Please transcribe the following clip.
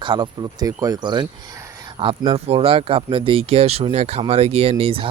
খারাপ লোক থেকে ক্রয় করেন। আপনার প্রোডাক্ট আপনি দেখে শুনে খামারে গিয়ে নিজ।